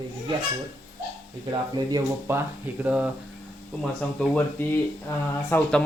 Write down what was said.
गॅसवर. इकडं आपले देवबाप्पा, इकडं तुम्हाला सांगतो वरती सावता.